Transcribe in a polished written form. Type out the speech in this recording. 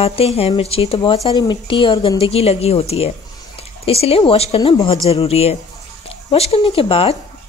हैं मिर्ची तो बहुत सारी मिट्टी और गंदगी लगी होती है, तो इसलिए वॉश करना बहुत ज़रूरी है। वॉश करने के बाद।